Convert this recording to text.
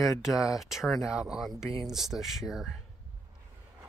Good turnout on beans this year.